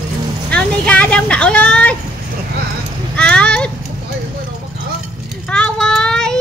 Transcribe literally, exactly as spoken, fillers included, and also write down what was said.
Ông đi ra đi ông nội ơi. Ờ. Ông ơi.